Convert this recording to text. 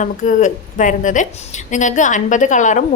നമുക്ക് വരുന്നത്. നിങ്ങൾക്ക് 50 കളറും.